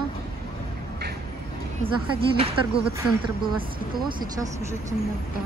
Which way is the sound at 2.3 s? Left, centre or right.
Right.